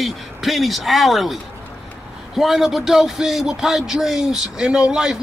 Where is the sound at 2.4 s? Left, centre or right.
Centre.